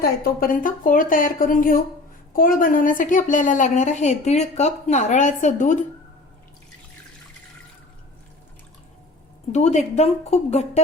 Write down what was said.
तोपर्यंत कोळ तयार करून घेऊ. कोळ बनवण्यासाठी आपल्याला लागणार आहे 1.5 कप नारळाचं दूध. दूध एकदम खूप घट्ट.